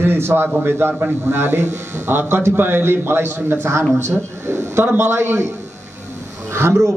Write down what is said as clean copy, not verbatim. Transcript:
सभाको उम्मेद्वार पनि हुनाले कतिपयले मलाई सुन्न चाहनुहुन्छ, तर मलाई हाम्रो।